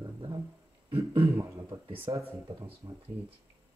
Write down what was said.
Да. Можно подписаться и потом смотреть.